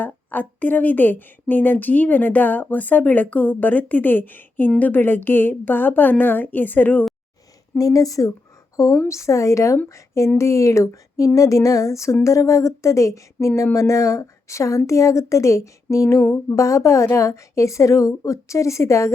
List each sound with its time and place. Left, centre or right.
0.0 s a woman's voice: left
7.8 s a woman's voice: left